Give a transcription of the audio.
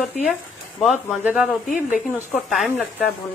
होती है, बहुत मज़ेदार होती है, लेकिन उसको टाइम लगता है भूनने।